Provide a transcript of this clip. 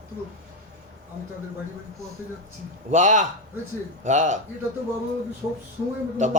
আমি তাদের বাড়ি বাড়ি পড়াতে যাচ্ছি। বাহ। হয়েছে? হ্যাঁ। এটা তো বাবা আমাকে সব সময়। তা।